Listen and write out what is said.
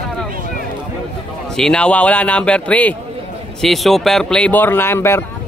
Sinawa wala number 3. Si Super Flavor number.